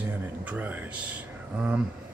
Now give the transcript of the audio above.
In it and dries.